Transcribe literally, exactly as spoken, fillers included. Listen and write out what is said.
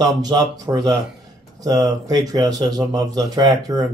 Thumbs up for the, the patriotism of the tractor and.